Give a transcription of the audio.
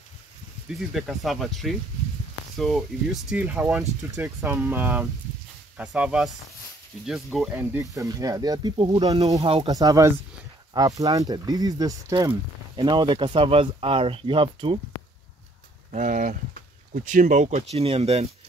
This is the cassava tree. So if you still want to take some cassavas, you just go and dig them here. There are people who don't know how cassavas are planted. This is the stem, and now the cassavas are, you have to kuchimba huko chini and then.